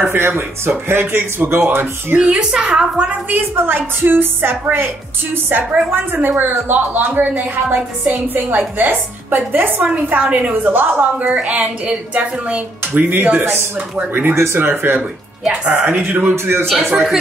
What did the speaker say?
Our family. So pancakes will go on here. We used to have one of these, but like two separate ones, and they were a lot longer, and they had like the same thing like this. But this one we found and it was a lot longer, and it definitely We need this. Like it would work. We need this in our family. Yes. All right, I need you to move to the other side so I can.